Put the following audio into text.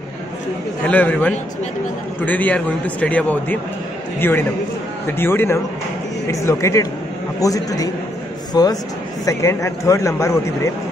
Hello everyone, today we are going to study about the duodenum. The duodenum, it is located opposite to the first, second and third lumbar vertebrae.